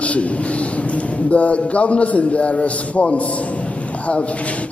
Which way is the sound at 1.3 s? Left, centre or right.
Left.